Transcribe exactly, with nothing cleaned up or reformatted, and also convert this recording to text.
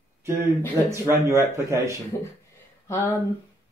June, let's run your application. Um.